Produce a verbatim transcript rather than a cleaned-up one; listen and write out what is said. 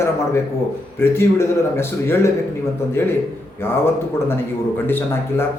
ಮಾಡಬೇಕು, ಪ್ರತಿ ವಿಡಿಯೋದಲ್ಲೂ ನಮ್ಮ ಹೆಸರು ಹೇಳಲೇಬೇಕು ನೀವು ಅಂತಂದು ಹೇಳಿ ಯಾವತ್ತೂ ಕೂಡ ನನಗೆ ಇವರು ಕಂಡೀಷನ್ ಹಾಕಿಲ್ಲ.